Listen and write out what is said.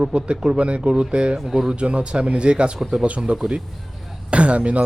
প্রত্যেক কোরবানির গরুর জন্য হচ্ছে আমি নিজেই কাজ করতে পছন্দ করি। আমি।